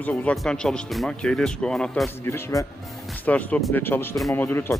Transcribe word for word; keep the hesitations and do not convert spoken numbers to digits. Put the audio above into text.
Uzaktan çalıştırma, Keyless Go, anahtarsız giriş ve Start Stop ile çalıştırma modülü taktık.